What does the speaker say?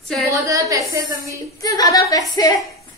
बहुत ज्यादा पैसे जमीन, इतने ज्यादा पैसे।